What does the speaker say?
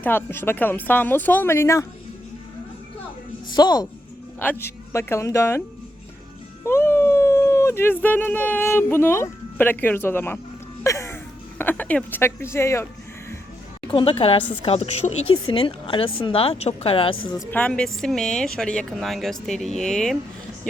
Atmıştı. Bakalım sağ mı sol mu Lina? Sol. Aç bakalım, dön. Oo, cüzdanını. Bunu bırakıyoruz o zaman. Yapacak bir şey yok. Bir konuda kararsız kaldık. Şu ikisinin arasında çok kararsızız. Pembesi mi? Şöyle yakından göstereyim.